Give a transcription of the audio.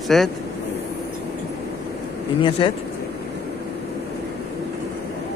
7. Línia 7.